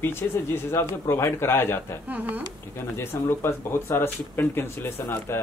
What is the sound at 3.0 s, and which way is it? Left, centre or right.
Speech, left.